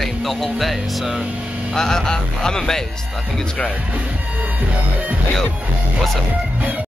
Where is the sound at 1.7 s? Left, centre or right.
Centre.